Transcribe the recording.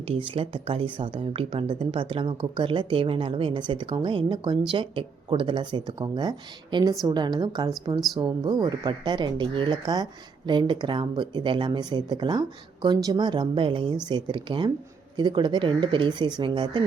டேஸ்ட்டில் தக்காளி சாதம் எப்படி பண்ணுறதுன்னு பார்த்துலாமா? குக்கரில் தேவையான அளவு எண்ணெய் சேர்த்துக்கோங்க. எண்ணெய் கொஞ்சம் கூடுதலாக சேர்த்துக்கோங்க. எண்ணெய் சூடானதும் 1/4 ஸ்பூன் சோம்பு, ஒரு பட்டை, 2 ஏலக்காய், 2 கிராம்பு இது எல்லாமே சேர்த்துக்கலாம். கொஞ்சமாக ரொம்ப இலையும் சேர்த்துருக்கேன். இது கூடவே 2 பெரிய சைஸ் வெங்காயத்தை